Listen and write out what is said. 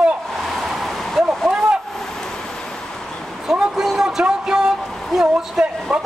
でもこれはその国の状況に応じて、また。